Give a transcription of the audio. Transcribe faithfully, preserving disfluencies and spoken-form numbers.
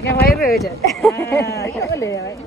Yang viral je. Ah, tak boleh.